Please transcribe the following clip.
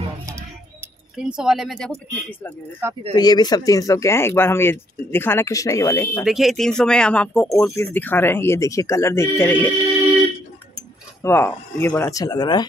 300 वाले में देखो कितने पीस लगे हुए, काफी। तो ये भी सब 300 के हैं। एक बार हम ये दिखाना कृष्णा ये वाले। तो देखिए 300 में हम आपको और पीस दिखा रहे हैं। ये देखिए कलर देखते रहिए। वाह, ये बड़ा अच्छा लग रहा है।